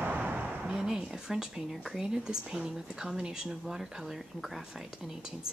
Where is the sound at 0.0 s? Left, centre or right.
Right.